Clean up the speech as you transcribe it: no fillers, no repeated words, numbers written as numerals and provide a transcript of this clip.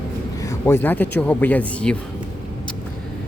Ой, знаєте, чого би я з'їв?